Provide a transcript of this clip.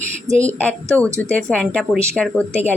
যে এই এত উঁচুতে ফ্যানটা পরিষ্কার করতে গেলে।